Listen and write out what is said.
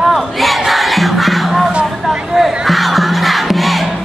รีบเดินเร็วเข้า ข้าวของประจำที่ ข้าวของประจำที่